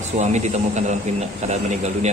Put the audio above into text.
Suami ditemukan dalam keadaan meninggal dunia.